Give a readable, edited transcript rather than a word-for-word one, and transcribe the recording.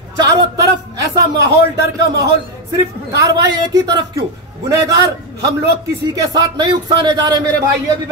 चारों तरफ ऐसा माहौल, डर का माहौल, सिर्फ कार्रवाई एक ही तरफ क्यों? गुनहगार हम लोग किसी के साथ नहीं उकसाने जा रहे मेरे भाई, ये भी।